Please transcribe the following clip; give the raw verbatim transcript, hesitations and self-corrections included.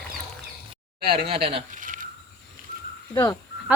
Wiring മാറ്റാനാ. ഇതോ?